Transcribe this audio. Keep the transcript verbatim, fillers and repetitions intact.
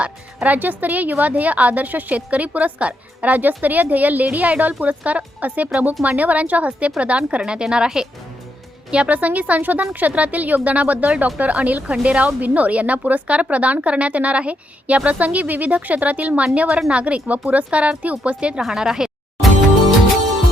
राज्यस्तरीय युवा ध्येय आदर्श शेतकरी पुरस्कार, राज्यस्तरीय ध्येय लेडी आयडॉल पुरस्कार असे प्रमुख मान्यवरांच्या हस्ते प्रदान करण्यात येणार आहे. याप्रसंगी संशोधन क्षेत्रातील योगदानाबद्दल डॉक्टर अनिल खंडेराव बिन्नोर यांना पुरस्कार प्रदान करण्यात येणार आहे. याप्रसंगी विविध क्षेत्रातील मान्यवर नागरिक व पुरस्कारार्थी उपस्थित राहणार आहेत.